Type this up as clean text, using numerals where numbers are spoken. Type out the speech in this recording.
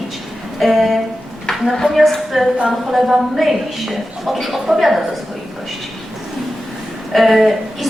Natomiast pan Cholewa myli się. Otóż odpowiada za swoje gości. I